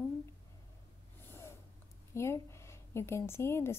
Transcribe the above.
Here you can see this.